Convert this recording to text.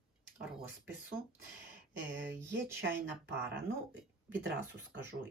розпису. Є чайна пара. Ну, відразу скажу,